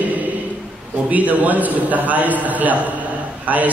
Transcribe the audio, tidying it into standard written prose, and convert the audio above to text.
Will be the ones with the highest akhlaq, highest.